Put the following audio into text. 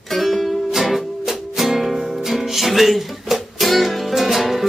J'y vais.